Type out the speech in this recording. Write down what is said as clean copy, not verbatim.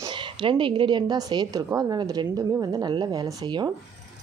ரெண்டு இன்க்ரீடியன்ட் தான் சேர்த்துருக்கோம். அதனால் இது ரெண்டுமே வந்து நல்லா வேலை செய்யும்.